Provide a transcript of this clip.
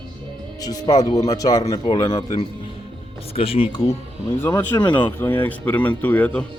Czy spadło na czarne pole na tym wskaźniku. No i zobaczymy, no, kto nie eksperymentuje, to.